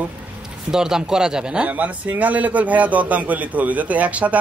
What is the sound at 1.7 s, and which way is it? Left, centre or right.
A man's voice, right.